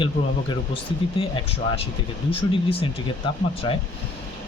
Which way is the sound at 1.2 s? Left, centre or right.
Left.